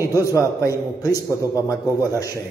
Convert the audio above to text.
Dozva pa im u prispodobama govoraše.